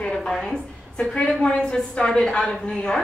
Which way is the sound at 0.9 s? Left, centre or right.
Centre.